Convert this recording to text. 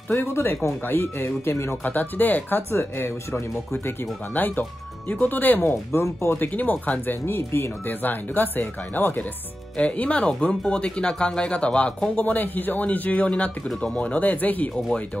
ということで、今回、受け身の形で、かつ、後ろに目的語がないということで、もう文法的にも完全に B の designed が正解なわけです。今の文法的な考え方は、今後もね、非常に重要になってくると思うので、ぜひ覚えて。